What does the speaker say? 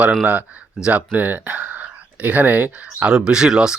পারেন না যে আপনি এখানে আরও বেশি লস।